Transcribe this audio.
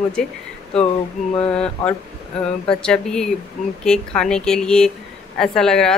मुझे। तो और बच्चा भी केक खाने के लिए ऐसा लग रहा।